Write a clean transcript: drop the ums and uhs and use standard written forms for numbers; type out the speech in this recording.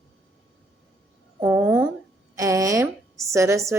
Om M Saraswati.